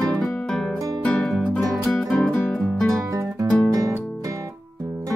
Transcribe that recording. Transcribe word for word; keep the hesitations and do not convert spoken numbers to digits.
(no speech)